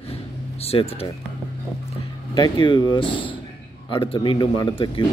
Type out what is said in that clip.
சேர்த்துட்டேன். Thank you viewers. மீண்டும் அடுத்த கியூப்.